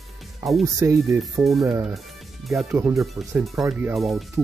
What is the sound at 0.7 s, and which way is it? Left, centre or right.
Speech, centre.